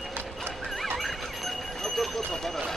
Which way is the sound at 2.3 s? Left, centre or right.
Centre.